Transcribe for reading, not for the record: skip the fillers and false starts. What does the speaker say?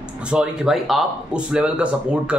Sorry कि भाई आप उस लेवल का सपोर्ट कर।